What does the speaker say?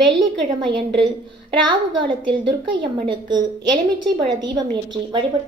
வெள்ளிக்கிழமையன்று ராகு காலத்தில் துர்க்கையம்மனுக்கு எலுமிச்சை பழ தீபம் ஏற்றி வழிபட்டு.